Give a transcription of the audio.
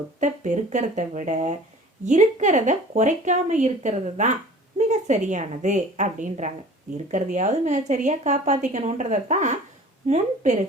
சொத்தை பெருக்கிறத விட இருக்கிறத குறைக்காம இருக்கிறது தான் மிக சரியானது அப்படின்றாங்க. இருக்கிறதையாவது மிக சரியா காப்பாத்திக்கணுன்றதான் முன் பெருக.